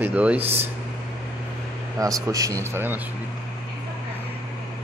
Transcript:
Dois. As coxinhas, tá vendo? As?